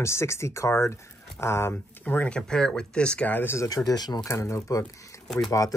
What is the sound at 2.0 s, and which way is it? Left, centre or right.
Speech, left.